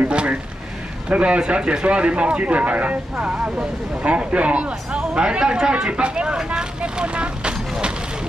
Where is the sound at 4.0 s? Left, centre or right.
Right.